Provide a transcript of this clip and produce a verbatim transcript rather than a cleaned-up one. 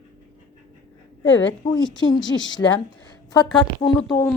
Evet, bu ikinci işlem. Fakat bunu dolma